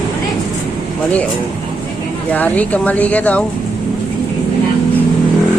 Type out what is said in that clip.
Mali, oh. Yari ka, mali ka daw.